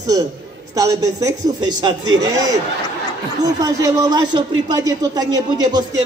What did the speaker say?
Stále bez sexu, fešáci, hej. Dúfam, že vo vašom prípade to tak nebude, bo ste